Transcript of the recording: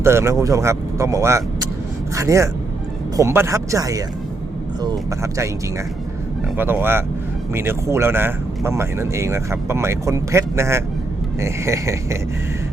เติมนะคุณผู้ชมครับ ต้องบอกว่า คันเนี้ย ผมประทับใจอ่ะ เออประทับใจจริงๆนะ ก็ต้องบอกว่ามีเนื้อคู่แล้วนะป้าไหมนั่นเองนะครับป้าไหมคนเพชรนะฮะ